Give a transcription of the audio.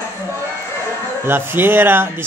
La fiera di